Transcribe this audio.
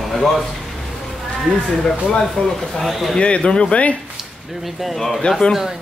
Negócio? Isso, ele vai colar, ele falou que essa E aí, dormiu bem? Dormi bem. Deu pra eu não,